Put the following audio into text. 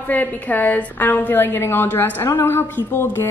Because I don't feel like getting all dressed. I don't know how people get